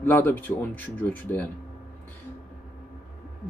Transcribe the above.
La'da bitiyor 13. ölçüde yani.